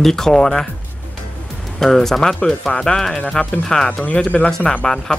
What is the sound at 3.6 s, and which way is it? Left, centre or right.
Speech, centre.